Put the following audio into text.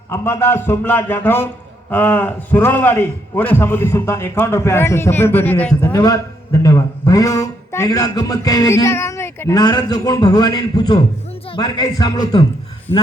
अंबादास सोमला जाधव, सुरळवाडी, ओरे सामुती सुद्धा 51 रुपया असे सप्रेम भेट दिले। धन्यवाद, धन्यवाद। भाईयो, एकदा गम्मत काई वेगी, नारद जकोण भगवानेन पूछो, बार काई सांभळो तम।